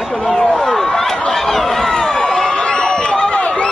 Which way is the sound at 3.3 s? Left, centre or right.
Left.